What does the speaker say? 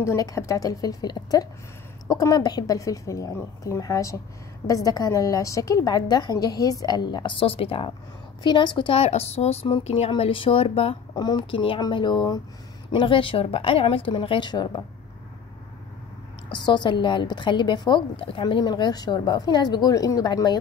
نكهة بتاعت الفلفل أكتر، وكمان بحب الفلفل يعني في المحاشي. بس ده كان الشكل. بعد ده هنجهز الصوص بتاعه. في ناس كتار الصوص ممكن يعملوا شوربة وممكن يعملوا من غير شوربة. أنا عملته من غير شوربة. الصوص اللي بتخليه بفوق بتعمليه من غير شوربة. وفي ناس بيقولوا إنه بعد ما.